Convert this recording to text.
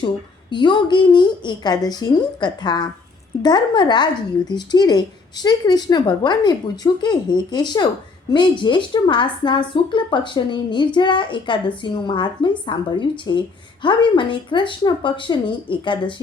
યોગીની એકાદશીની કથા. ધર્મરાજ યુધિષ્ઠિરે શ્રી કૃષ્ણ ભગવાનને પૂછ્યું કે હે કેશવ, મેં જ્યેષ્ઠ માસના શુક્લ પક્ષની નિર્જળા એકાદશીનું મહાત્મ્ય સાંભળ્યું છે. હવે મને કૃષ્ણ પક્ષની એકાદશી.